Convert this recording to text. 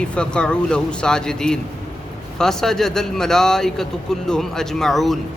فقعوا له ساجدین۔ فسجد الملائکۃ کلہم اجمعون۔